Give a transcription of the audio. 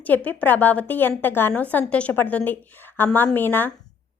చెప్పి ప్రభావతి ఎంతగానో సంతోషపడుతుంది. అమ్మా మీనా.